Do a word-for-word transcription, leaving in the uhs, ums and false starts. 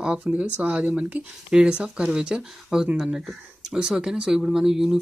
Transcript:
Of ఉంది కదా, so అదే మనకి radius of curvature అవుతుంది అన్నట్టు. సో ఓకేనా. సో ఇప్పుడు మనం యూని.